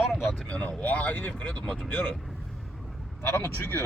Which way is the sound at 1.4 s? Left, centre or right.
Left.